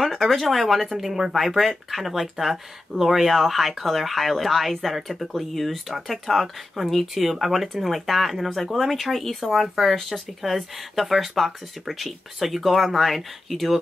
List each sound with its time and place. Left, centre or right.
0.0 s speech: centre